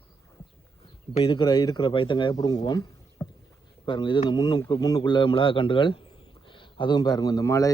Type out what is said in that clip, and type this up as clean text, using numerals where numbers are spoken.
இப்போ இருக்கிற பைத்தங்காயை பிடுங்குவோம். பாருங்கள், இது இந்த முன்னுக்குள்ள மிளகா கன்றுகள். அதுவும் பாருங்கள், இந்த மழை.